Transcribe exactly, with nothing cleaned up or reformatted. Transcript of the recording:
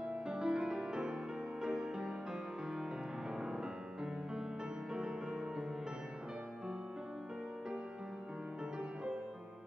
(no speech)